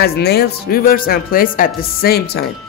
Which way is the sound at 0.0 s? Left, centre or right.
Left.